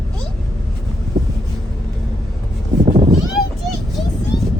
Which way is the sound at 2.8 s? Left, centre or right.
Centre.